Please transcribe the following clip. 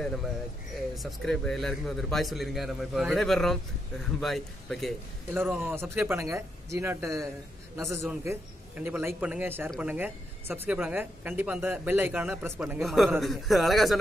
நம்ம சப்ஸ்கிரைப் எல்லாருக்குமே வந்து பாய் சொல்லிருங்க. நம்ம இப்போ விடைபெறோம். பாய். ஓகே, எல்லாரும் சப்ஸ்கிரைப் பண்ணுங்க ஜீனாட் நசர் ஜோனுக்கு. கண்டிப்பாக லைக் பண்ணுங்க, ஷேர் பண்ணுங்க, சப்ஸ்கிரைப் பண்ணுங்க. கண்டிப்பாக அந்த பெல் ஐக்கானை ப்ரெஸ் பண்ணுங்க, மறந்துடாதீங்க. அழகா சொன்ன.